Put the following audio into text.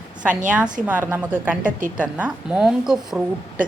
സന്യാസിമാർ നമുക്ക് കണ്ടെത്തി തന്ന മോങ്ക് ഫ്രൂട്ട്.